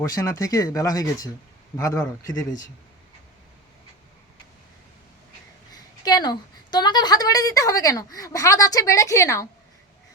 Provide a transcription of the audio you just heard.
বসে না থেকে বেলা হয়ে গেছে, ভাত বাড়ো, খিদে পেয়েছে। কেন তোমাকে ভাত বেড়ে দিতে হবে কেন? ভাত আছে, বেড়ে খেয়ে নাও।